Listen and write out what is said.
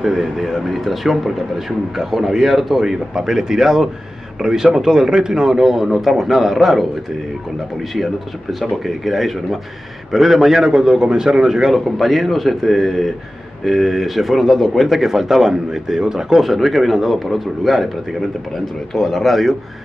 De administración, porque apareció un cajón abierto y los papeles tirados. Revisamos todo el resto y no notamos nada raro con la policía, ¿no? Entonces pensamos que era eso nomás. Pero hoy de mañana, cuando comenzaron a llegar los compañeros, se fueron dando cuenta que faltaban otras cosas, no es que habían andado por otros lugares, prácticamente por dentro de toda la radio.